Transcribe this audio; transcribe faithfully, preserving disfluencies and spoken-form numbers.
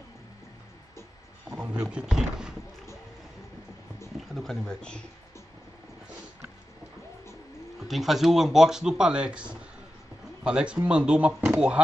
Vamos ver o que que... Cadê o canivete? Eu tenho que fazer o unboxing do Palex. O Palex me mandou uma porrada.